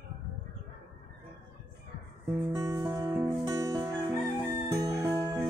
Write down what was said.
(no speech)